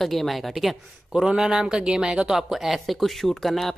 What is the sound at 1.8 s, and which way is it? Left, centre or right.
Speech, right.